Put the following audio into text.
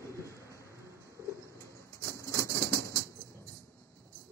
(no speech)